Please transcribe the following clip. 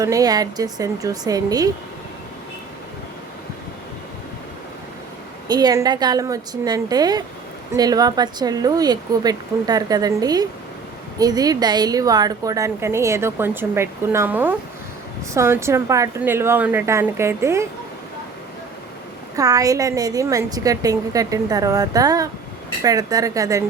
Add చేసాను, చూసేయండి. ఈ ఎండాకాలం వచ్చిందంటే నిల్వ పచ్చళ్ళు ఎక్కువ పెట్టుకుంటారు కదండి. ఇది డైలీ వాడుకోవడానికని ఏదో కొంచెం పెట్టుకున్నాము. సంవత్సరం పాటు నిల్వ ఉండటానికైతే కాయలు అనేది మంచిగా టెంకి కట్టిన తర్వాత పెడతారు కదండి.